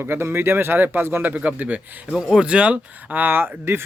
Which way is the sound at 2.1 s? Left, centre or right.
Centre.